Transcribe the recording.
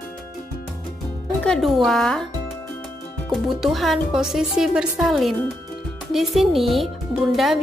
Yang kedua, kebutuhan posisi bersalin. Di sini, Bunda